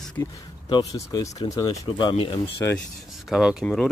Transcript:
To wszystko jest skręcone śrubami M6 z kawałkiem rury.